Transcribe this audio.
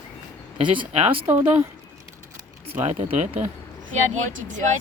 Das ist erste oder? Zweite, dritte? Ja, die zweite.